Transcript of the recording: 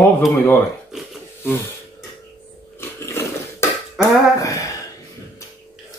Hộp rồi rồi. Ừ. À.